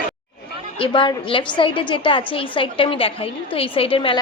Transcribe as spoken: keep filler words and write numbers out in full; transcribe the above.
এবার লেফট সাইডে যেটা আছে, এই সাইডটা আমি দেখাইনি, তো এই সাইডের মেলা।